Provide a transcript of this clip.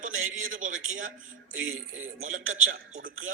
നേരിയത് പുതയ്ക്കുക, ഈ മുലക്കച്ച ഉടുക്കുക.